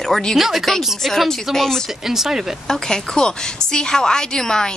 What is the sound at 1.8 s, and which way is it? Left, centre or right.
Speech, centre.